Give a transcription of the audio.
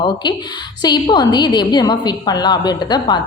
Okay, so இப்போ வந்து இதை எப்படி நம்ம ஃபிட் பண்ணலாம் அப்படின்றத பார்த்து.